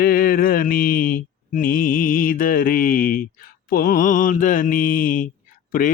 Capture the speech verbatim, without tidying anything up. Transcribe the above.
చేరని నీదరి పొందని.